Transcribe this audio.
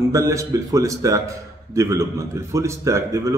نبلش بال full stack development. ال full stack.